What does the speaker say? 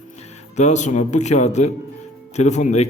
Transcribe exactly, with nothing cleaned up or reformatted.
Daha sonra bu kağıdı telefonla